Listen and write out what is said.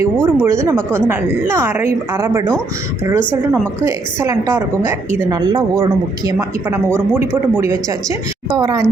ஊறும் பொழுது நமக்கு வந்து நல்லா அரைபடும், ரிசல்ட்டும் நமக்கு எக்ஸலண்ட்டாக இருக்குங்க. இது நல்லா ஊறணும் முக்கியமாக. இப்போ நம்ம ஒரு மூடி போட்டு மூடி வச்சாச்சு. இப்போ ஒரு 5